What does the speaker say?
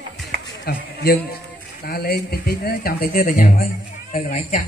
តោះយើងដើរលេងតិចតិចទៅចាំតិចទៀតទៅញ៉ាំហើយទៅកន្លែងចាក់។